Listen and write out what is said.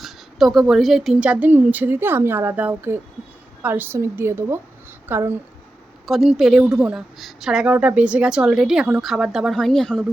তো ওকে বলেছি এই 3-4 দিন মুছে দিতে, আমি আলাদা ওকে পারিশ্রমিক দিয়ে দেবো, কারণ কদিন পেরে উঠবো না। 11:30 বেজে গেছে অলরেডি, এখনও খাবার দাবার হয়নি, এখনও।